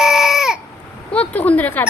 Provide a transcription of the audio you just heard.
কতক্ষণ ধরে কাঁদে।